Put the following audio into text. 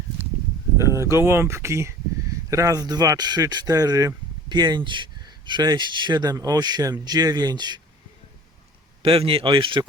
Gołąbki. Raz, dwa, trzy, cztery, pięć, sześć, siedem, osiem, dziewięć. Pewnie, o, jeszcze.